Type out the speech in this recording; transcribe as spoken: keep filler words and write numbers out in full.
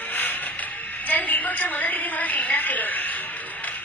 ज्याने दीपकच्या मदतीने मला किडनॅप केलं होतं.